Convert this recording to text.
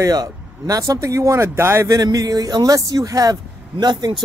Up. Not something you want to dive in immediately unless you have nothing to